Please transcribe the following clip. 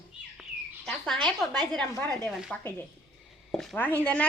કાસા હે પણ બાજરામાં ભરા દેવાનું, પાકી જાય. વાહિંદા.